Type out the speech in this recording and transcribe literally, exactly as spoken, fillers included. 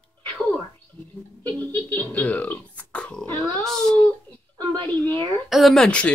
Of course. Of course. Hello? Is somebody there? Elementary.